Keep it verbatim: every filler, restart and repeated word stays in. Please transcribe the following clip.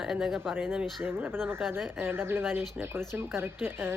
എന്നൊക്കെ പറയുന്ന വിഷയങ്ങൾ. അപ്പോൾ നമുക്കത് ഡബിൾ വാല്യുവേഷനെ കുറിച്ചും കറക്റ്റ്.